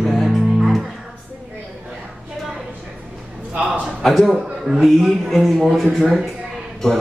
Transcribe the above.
I don't need any more to drink, but